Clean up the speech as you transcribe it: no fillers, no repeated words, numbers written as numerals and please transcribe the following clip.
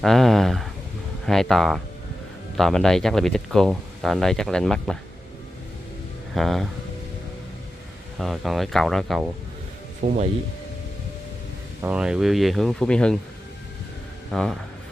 À, hai tòa, tòa bên đây chắc là Bitexco, tòa bên đây chắc là Landmark nè. Hả? Rồi còn cái cầu đó cầu Phú Mỹ, còn này view về hướng Phú Mỹ Hưng đó.